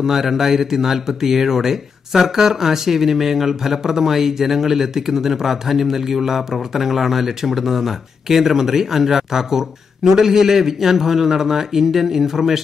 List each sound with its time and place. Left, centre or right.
0.0 s speech: centre